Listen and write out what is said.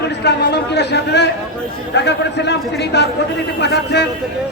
ইসলাম আলমগীরের সাথে দেখা করেছিলাম, তিনি তার প্রতিনিধি পাঠাচ্ছেন।